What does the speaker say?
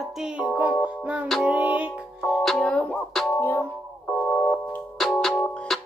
Tigo Amérique. Yo, yo.